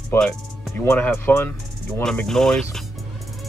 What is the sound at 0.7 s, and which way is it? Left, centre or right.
Speech, centre.